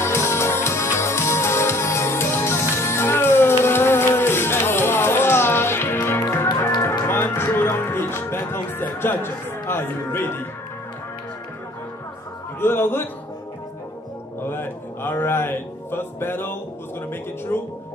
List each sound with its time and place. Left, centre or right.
0.0 s music: left
12.5 s speech: left
14.4 s speech: left